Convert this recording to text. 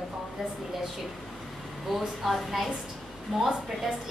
Congress leadership. Bose organized mass protest.